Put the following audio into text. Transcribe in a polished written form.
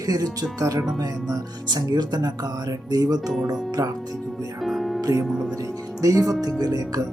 പരിഹരിച്ചു തരണമേ എന്ന് സങ്കീർത്തനക്കാരൻ ദൈവത്തോട് പ്രാർത്ഥിക്കുകയാണ്. പ്രിയമുള്ളവരെ, ദൈവത്തിങ്കലേക്ക്